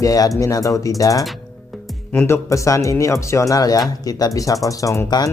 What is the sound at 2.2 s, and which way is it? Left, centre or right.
Speech, left.